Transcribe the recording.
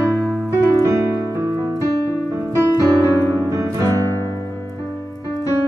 (no speech)